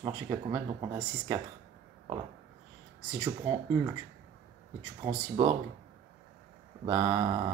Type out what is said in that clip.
Marché Aquaman, donc on est à 6-4. Voilà. Si tu prends Hulk et tu prends Cyborg, ben.